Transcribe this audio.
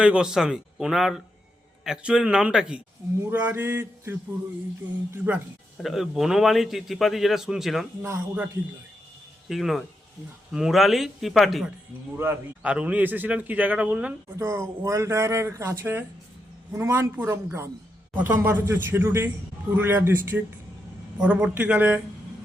গোস্বামী, ওনার actual নামটা কি? মুরারি ত্রিপাঠী। আচ্ছা, ওই বনমালী ত্রিপাঠী যেটা শুনছিলাম। না, ওটা ঠিক নয়। ঠিক নয়? না। মুরালি ত্রিপাঠী। মুরারি। আর উনি এসেছিলেন কি জায়গাটা বললেন? ও তো ওয়েলটায়ারের কাছে হনুমানপুরম গ্রাম। প্রথমবার হচ্ছে ছিরুডি, পুরুলিয়া ডিস্ট্রিক্ট। পরবর্তীকালে।